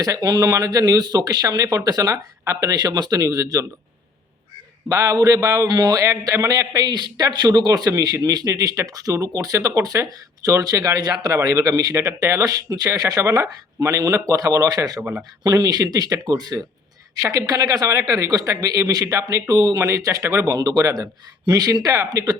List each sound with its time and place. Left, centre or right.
0.0 s a man's voice: right
2.1 s speech: right
2.6 s a man's voice: right
4.9 s a man's voice: right
11.9 s a man's voice: right
17.2 s a man's voice: right